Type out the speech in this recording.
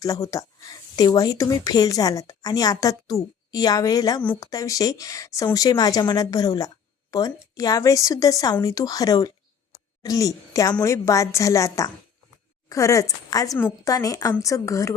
होता तेव्हाही तुम्ही फेल झालात आणि आता तू. यावेळेला मुक्ताविषयी संशय माझ्या मनात भरवला, पण यावेळेससुद्धा सावनी तू हरली, त्यामुळे बाद झालं आता. खरंच आज मुक्ताने आमचं घर.